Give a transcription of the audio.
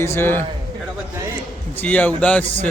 છે. જીયા ઉદાસ છે.